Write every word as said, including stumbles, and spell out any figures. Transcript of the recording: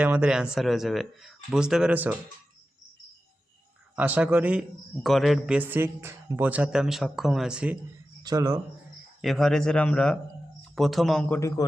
আমাদের অ্যান্সার হয়ে যাবে। বুঝতে পেরেছো? আশা করি গড়ের বেসিক বোঝাতে আমি সক্ষম হয়েছি। চলো, এভারেজের আমরা প্রথম অঙ্কটি।